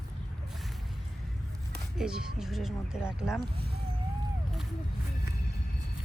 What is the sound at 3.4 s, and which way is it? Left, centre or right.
Speech, right.